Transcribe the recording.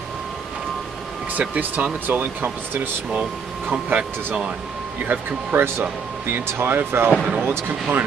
Except this time it's all encompassed in a small, compact design. You have compressor, the entire valve and all its components.